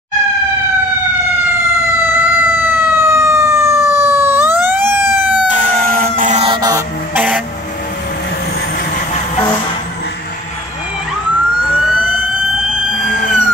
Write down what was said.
(no speech)